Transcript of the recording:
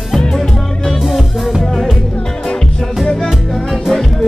Mwen pa bezwen fè kay, chanje bèl kay.